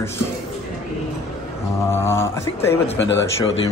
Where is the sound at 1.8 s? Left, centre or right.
Centre.